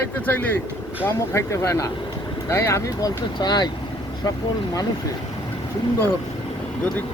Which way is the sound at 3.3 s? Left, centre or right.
Left.